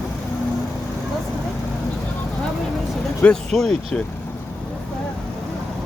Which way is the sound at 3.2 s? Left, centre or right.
Centre.